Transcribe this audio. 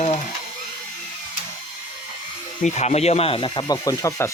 มีถามมาเยอะมากนะครับ บางคนชอบสะ